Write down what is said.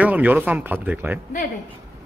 제가 그럼 열어서 한번 봐도 될까요? 네네.